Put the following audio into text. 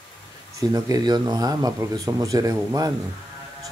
Sino que Dios nos ama porque somos seres humanos.